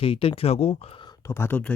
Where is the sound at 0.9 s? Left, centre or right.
Left.